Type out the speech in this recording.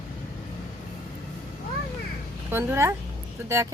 বন্ধুরা, তো দেখেন।